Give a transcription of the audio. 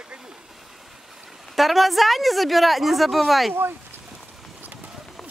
Тормоза не забирай, не забывай.